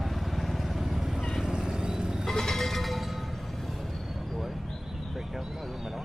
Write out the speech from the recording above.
สวย แต่แก้วไม่ได้ลงมาแล้ว